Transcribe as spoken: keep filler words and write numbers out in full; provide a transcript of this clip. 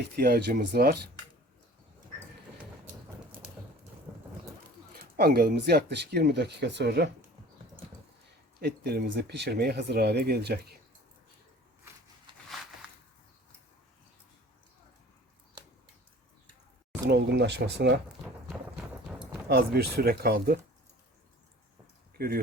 İhtiyacımız var. Mangalımız yaklaşık yirmi dakika sonra etlerimizi pişirmeye hazır hale gelecek. Olgunlaşmasına az bir süre kaldı. Görüyorsunuz.